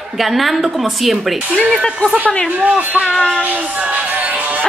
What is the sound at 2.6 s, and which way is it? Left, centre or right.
Speech, right.